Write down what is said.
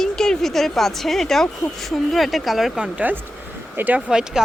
পিঙ্কের ভিতরে পাচ্ছেন, এটাও খুব সুন্দর একটা কালার কন্ট্রাস্ট, এটা হোয়াইট।